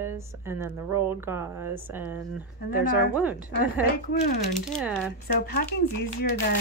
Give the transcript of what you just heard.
And then the rolled gauze, and there's our wound. Our fake wound. Yeah. So packing's easier than